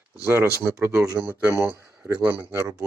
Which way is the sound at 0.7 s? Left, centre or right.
Right.